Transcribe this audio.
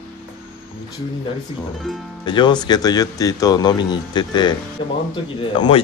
夢中になりすぎた。陽介とユッティと飲みに行ってて。でもあの時でもう。